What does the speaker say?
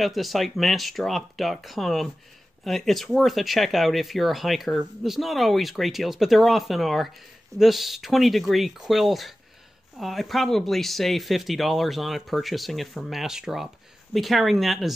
Out the site massdrop.com. It's worth a check out if you're a hiker. There's not always great deals, but there often are. This 20-degree quilt, I probably save $50 on it purchasing it from Massdrop. I'll be carrying that in a